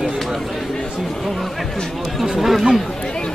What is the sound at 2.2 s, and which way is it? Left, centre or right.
Speech, centre.